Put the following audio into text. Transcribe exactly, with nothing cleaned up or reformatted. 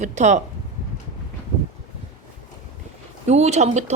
부터 요 전부터.